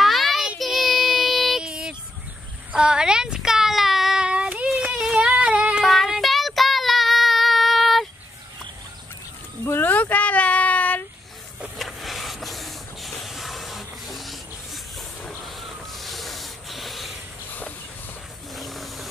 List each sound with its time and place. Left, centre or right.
0.0 s child singing: centre
4.9 s a sound: centre
5.9 s child singing: centre
9.7 s a sound: left
11.7 s spray: centre
18.5 s ratchet: centre